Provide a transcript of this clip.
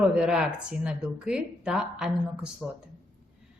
Реакції на білки та амінокислоти.